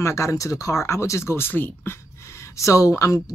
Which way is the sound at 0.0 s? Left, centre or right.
Left.